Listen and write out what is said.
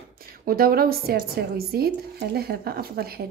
ودوره والسعر تاعو يزيد. على هذا أفضل حاجة.